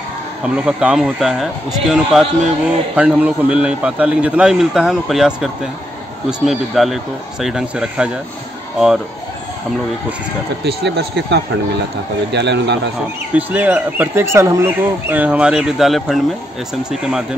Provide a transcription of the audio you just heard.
हम लोग का काम होता है उसके अनुपात में वो फंड हम लोग को मिल नहीं पाता, लेकिन जितना भी मिलता है हम लोग प्रयास करते हैं कि उसमें विद्यालय को सही ढंग से रखा जाए और हम लोग ये कोशिश करते हैं। पिछले वर्ष कितना फंड मिला था आपका विद्यालय अनुदान राशि? हाँ, पिछले प्रत्येक साल हम लोग को हमारे विद्यालय फंड में SMC के माध्यम।